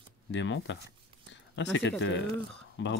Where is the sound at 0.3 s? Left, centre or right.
Left.